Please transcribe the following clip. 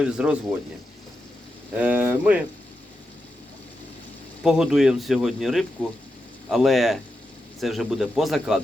Розводні. Ми погодуємо сьогодні рибку, але це вже буде поза кадром.